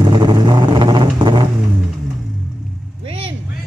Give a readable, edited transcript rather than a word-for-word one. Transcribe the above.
Win!